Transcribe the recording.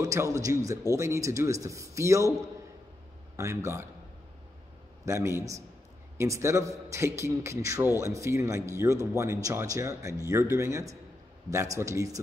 Tell the Jews that all they need to do is to feel I am God. That means instead of taking control and feeling like you're the one in charge here and you're doing it, that's what leads to